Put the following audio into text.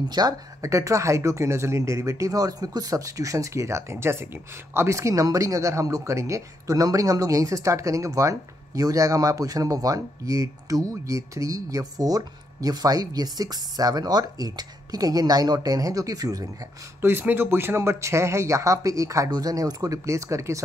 4 टेट्राहाइड्रोक्विनोलिन derivative है और इसमें कुछ सब्स्टिट्यूशंस किए जाते हैं। जैसे कि अब इसकी नंबरिंग अगर हम लोग करेंगे तो नंबरिंग हम लोग यहीं से स्टार्ट करेंगे। 1 ये हो जाएगा हमारा पोजीशन नंबर 1, ये 2, ये 3, ये 4, ये 5, ये 6, 7 और 8, ठीक है। ये 9 और 10 है जो कि फ्यूजिंग है। तो इसमें जो पोजीशन नंबर 6 है यहाँ पे एक हाइड्रोजन है, उसको रिप्लेस करके।